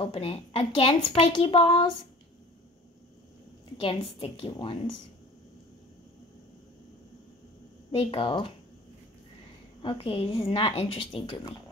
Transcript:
Open it. Again, spiky balls. Again, sticky ones. They go. Okay, this is not interesting to me.